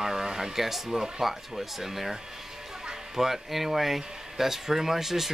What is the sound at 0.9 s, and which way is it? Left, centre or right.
Speech, centre.